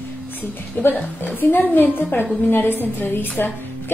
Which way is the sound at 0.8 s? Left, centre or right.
Left.